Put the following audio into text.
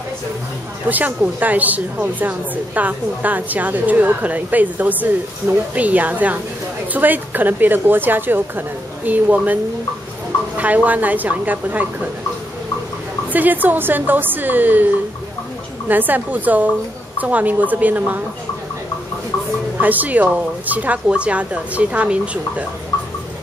不像古代时候这样子大户大家的，就有可能一辈子都是奴婢呀，这样，除非可能别的国家就有可能，以我们台湾来讲，应该不太可能。这些众生都是南赡部洲中华民国这边的吗？还是有其他国家的、其他民族的？